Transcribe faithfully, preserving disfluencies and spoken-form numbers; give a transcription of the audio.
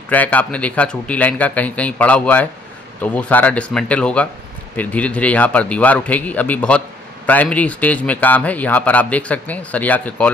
Track आपने देखा छोटी लाइन का कहीं कहीं पड़ा हुआ है, तो वो सारा डिसमेंटल होगा, फिर धीरे धीरे यहाँ पर दीवार उठेगी। अभी बहुत प्राइमरी स्टेज में काम है। यहाँ पर आप देख सकते हैं सरिया के कॉलम।